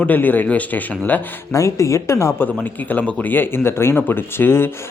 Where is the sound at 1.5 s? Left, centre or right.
Left.